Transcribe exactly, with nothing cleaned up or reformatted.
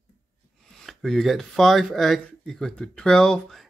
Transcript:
So you get five x equals to twelve,